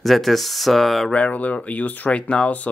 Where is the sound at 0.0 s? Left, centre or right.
Centre.